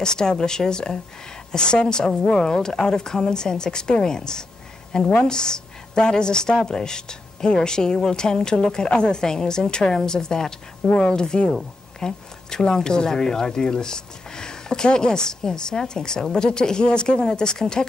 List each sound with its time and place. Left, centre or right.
0.0 s a woman's voice: left